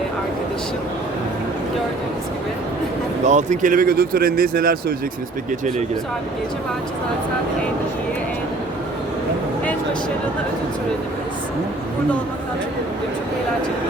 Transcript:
Arkadaşım. Gördüğünüz gibi. Altın Kelebek Ödül Töreni'ndeyiz. Neler söyleyeceksiniz peki geceyle ilgili? Güzel bir gece. Bence zaten en iyi, en başarılı ödül törenimiz. Burada olmaktan çok mutluyum. Çok eğlenceli.